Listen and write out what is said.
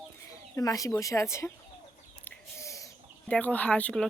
মাসি বসে আছে। দেখো হাঁসগুলো।